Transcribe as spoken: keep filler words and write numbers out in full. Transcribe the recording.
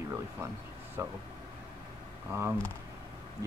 Really fun. So, um,